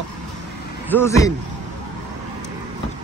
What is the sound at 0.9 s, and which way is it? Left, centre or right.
Speech, centre.